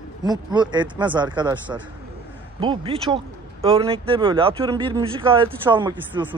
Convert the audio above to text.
mutlu etmez arkadaşlar. Bu birçok örnekte böyle. Atıyorum bir müzik aleti çalmak istiyorsunuz.